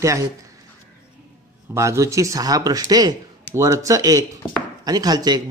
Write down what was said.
आहेत. बाजूची 6 पृष्ठे, वरचं एक आणि खालचं एक.